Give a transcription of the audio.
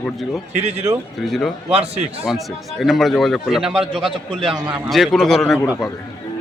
40 30 30 16। 16, এই নাম্বারে যোগাযোগ করলে এই নাম্বারে যোগাযোগ করলে যে কোনো ধরনের গরু পাবে।